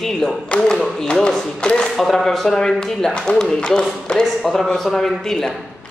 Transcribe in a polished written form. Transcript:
Ventilo 1 y 2 y 3, otra persona ventila 1 y 2 y 3, otra persona ventila.